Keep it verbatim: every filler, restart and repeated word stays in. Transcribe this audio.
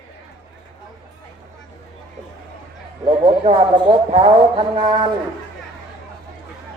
ระบบยอดระบบเผาทำงาน